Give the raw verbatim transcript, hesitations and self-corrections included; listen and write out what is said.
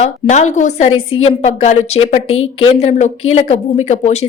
నాలుగోసారి సీఎం పగ్గాలు చేపట్టి కేంద్రంలో కీలక భూమిక పోషిస్తున్నారు.